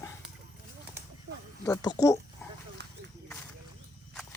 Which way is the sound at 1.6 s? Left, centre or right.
Centre.